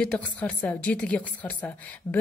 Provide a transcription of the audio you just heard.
7 қысқарса, 7-ге қысқарса.